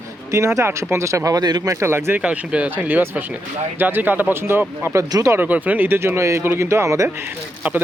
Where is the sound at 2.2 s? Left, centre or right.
Centre; by 5.0 s right.